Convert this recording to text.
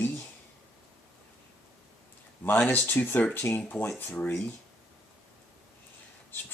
Minus 213.3.